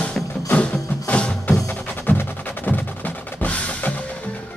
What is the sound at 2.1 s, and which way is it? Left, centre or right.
Percussion, left.